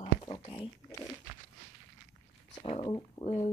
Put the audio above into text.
Okay. So,